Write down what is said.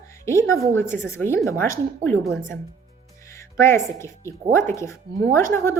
і на вулиці зі своїм домашнім улюбленцем. Песиків і котиків можна годувати.